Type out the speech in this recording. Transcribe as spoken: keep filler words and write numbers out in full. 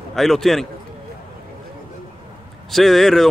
Ahí los tienen. C D R.